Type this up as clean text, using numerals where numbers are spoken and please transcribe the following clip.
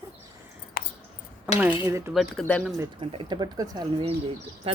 అమ్మ ఇది ఇటు పట్టుకు దండం పెట్టుకుంటా, ఇట్ట పట్టుకో చాలు, నువ్వేం చేయొద్దు.